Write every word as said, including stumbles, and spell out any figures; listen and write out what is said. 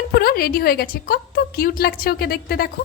পুরো রেডি হয়ে গেছে। কত কিউট লাগছে ওকে দেখতে, দেখো।